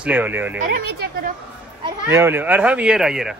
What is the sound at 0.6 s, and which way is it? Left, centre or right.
Speech, right.